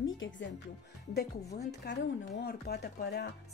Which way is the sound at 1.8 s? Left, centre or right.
Left.